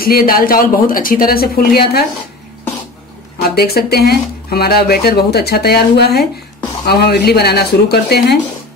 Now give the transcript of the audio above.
इसलिए दाल चावल बहुत अच्छी तरह से फूल गया था। आप देख सकते हैं हमारा बैटर बहुत अच्छा तैयार हुआ है। अब हम इडली बनाना शुरू करते हैं।